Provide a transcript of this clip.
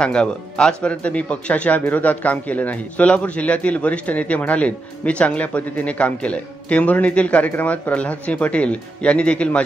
सांगावं. आजपर्यंत मी पक्षाच्या विरोधात काम केलं नाही. सोलापूर जिल्ह्यातील वरिष्ठ नेते म्हणाले, मी चांगल्या पद्धतीने काम केलंय. टेंभुर्णीतील कार्यक्रमात प्रल्हादसिंह पटेल यांनी देखील.